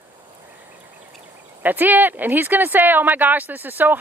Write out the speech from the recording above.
That's it. And he's going to say, oh my gosh, this is so